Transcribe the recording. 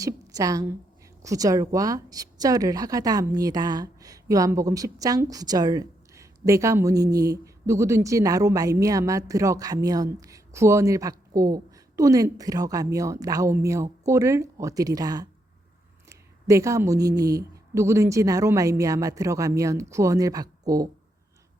10장 9절과 10절을 하가다 합니다. 요한복음 10장 9절. 내가 문이니 누구든지 나로 말미암아 들어가면 구원을 받고 또는 들어가며 나오며 꼴을 얻으리라. 내가 문이니 누구든지 나로 말미암아 들어가면 구원을 받고.